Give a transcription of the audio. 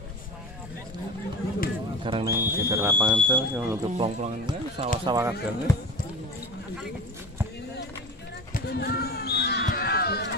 Sekarang nang geger lapangan tuh yang lu plong-plongan kan sawah-sawah kabeh.